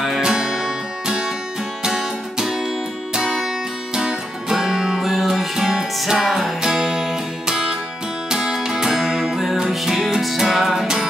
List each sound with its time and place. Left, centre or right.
0.2 s music: centre
3.9 s music: centre
5.0 s music: centre